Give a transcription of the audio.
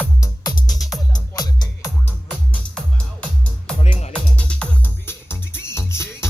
Wala quality. เขาเร่งหน่อยเร่งหน่อย